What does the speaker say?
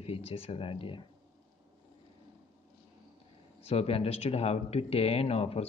Features അത് add ചെയ്യാം. So hope you understood how to turn off or